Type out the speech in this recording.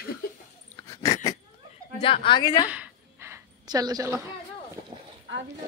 जा आगे जा। चलो चलो। आगे।